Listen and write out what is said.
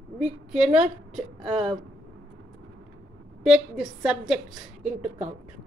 We cannot take the subjects into count.